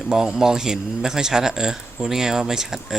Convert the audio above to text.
มองเห็นไม่ค่อยชัดอะเออพูดง่ายๆว่าไม่ชัดเออ